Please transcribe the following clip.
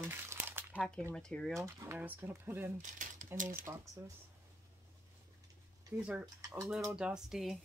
Packing material that I was going to put in these boxes. These are a little dusty.